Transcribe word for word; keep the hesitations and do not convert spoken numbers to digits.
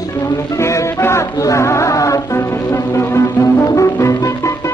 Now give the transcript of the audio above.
Και θα κλάψουν.